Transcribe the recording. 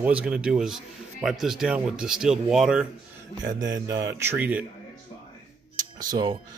Was going to do is wipe this down with distilled water and then treat it. So.